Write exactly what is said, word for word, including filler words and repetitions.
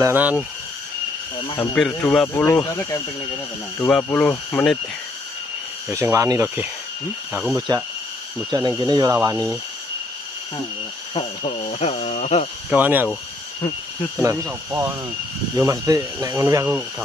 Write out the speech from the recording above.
Perjalanan hampir dua puluh dua puluh menit. Ya sing wani to, Ge. Hmm? Aku mbocak mbocak nang kene ya ora wani. Gak wani aku. Tenan. Sapa? Yo mesti nek ngono kuwi aku.